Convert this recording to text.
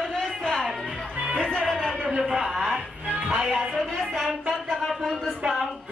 This time, this is another po ah. Ayan, so this time, pag nakapuntos pa ang